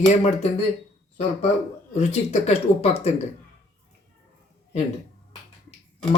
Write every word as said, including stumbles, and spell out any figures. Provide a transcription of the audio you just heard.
ಏನು ಮಾಡ್ತೀನಿ ರೀ, ಸ್ವಲ್ಪ ರುಚಿಗೆ ತಕ್ಕಷ್ಟು ಉಪ್ಪು ಹಾಕ್ತೇನೆ ರೀ. ಏನು ರೀ.